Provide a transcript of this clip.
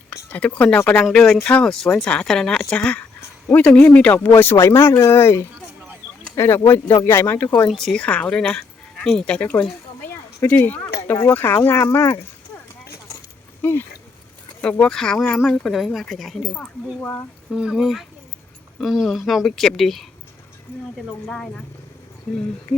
แต่ทุกคนเรากำลังเดินเข้าสวนสาธารณะจ้า อุ้ยตรงนี้มีดอกบัวสวยมากเลย เออดอกบัวดอกใหญ่มากทุกคนสีขาวด้วยนะ นี่แต่ทุกคน ดูดิดอกบัวขาวงามมาก นี่ ดอกบัวขาวงามมากทุกคนเดี๋ยวให้มาขยายให้ดู บัว นี่ ลองไปเก็บดิ น่าจะลงได้นะ อืม